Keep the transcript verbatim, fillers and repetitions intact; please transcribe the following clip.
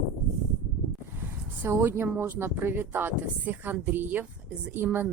Сьогодні можна привітати всіх Андріїв з іменинами.